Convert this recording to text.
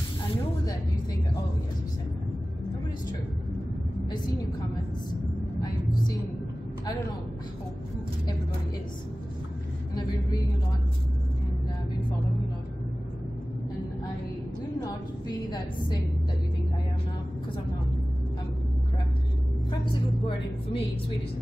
I know that you think, oh yes, you said that. No, but it's true. I've seen your comments. I've seen, I don't know who everybody is. And I've been reading a lot and I've been following a lot. And I will not be that saint that you think I am now, because I'm not. I'm crap. Crap is a good word for me in Swedish.